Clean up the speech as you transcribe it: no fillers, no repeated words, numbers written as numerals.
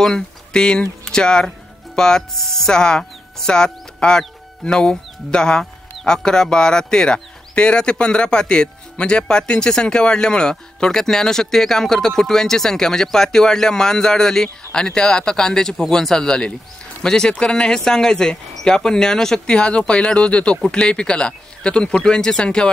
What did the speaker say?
2, 3, 4, 5, 6, 7, 8, 9, 10, 11, 12, 13, 13 ते 15 पाती आहेत. म्हणजे पातींची संख्या वाढल्यामुळं थोडक्यात ज्ञानशक्ती हे काम करतं, फुटव्यांची संख्या म्हणजे पाती वाढल्या, मान जाड झाली आणि त्या आता कांद्याची फुगवण चालू झालेली. म्हणजे शेतकऱ्यांना हेच सांगायचं आहे की आपण ज्ञानशक्ती हा जो पहिला डोस देतो कुठल्याही पिकाला, त्यातून फुटव्यांची संख्या.